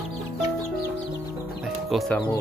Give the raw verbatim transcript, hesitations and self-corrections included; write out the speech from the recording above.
Đây, cô Samu.